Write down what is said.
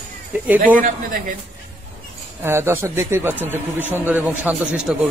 এই গরু দেখেন, আপনি দেখেন। দর্শক দেখতেই পাচ্ছেন যে খুবই সুন্দর এবং শান্তশিষ্ট গরু।